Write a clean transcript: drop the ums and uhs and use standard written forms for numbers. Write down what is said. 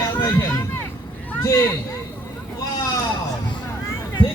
খেয়াল রাখেন। জি, ওয়াও। ঠিক।